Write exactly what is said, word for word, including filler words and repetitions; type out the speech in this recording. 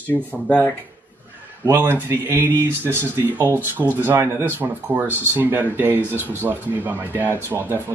From back well into the eighties. This is the old school design. Now this one, of course, has seen better days. This was left to me by my dad, so I'll definitely